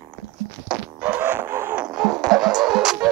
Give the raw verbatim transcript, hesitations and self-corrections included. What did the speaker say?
(no speech)